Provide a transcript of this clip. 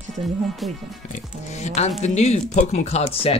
ちょっと日本っぽいじゃん。 And the new Pokemon card set.